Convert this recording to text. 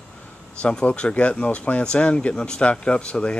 Some folks are getting those plants in, getting them stocked up so they